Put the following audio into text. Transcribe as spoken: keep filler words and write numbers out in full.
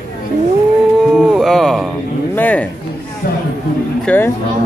Ooh, oh man. Okay.